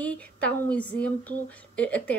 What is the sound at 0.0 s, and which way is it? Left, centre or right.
Speech, centre.